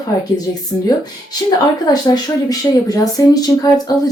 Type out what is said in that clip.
Fark edeceksin diyor. Şimdi arkadaşlar şöyle bir şey yapacağız. Senin için kart alacağım.